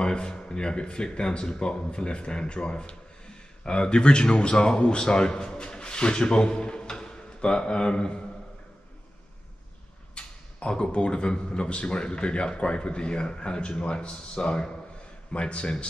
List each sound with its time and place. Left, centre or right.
0.0 s a man's voice: left
10.1 s speech: left